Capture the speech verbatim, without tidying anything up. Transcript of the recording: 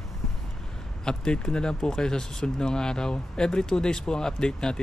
Update ko na lang po kayo sa susunod ng araw. Every two days po ang update natin.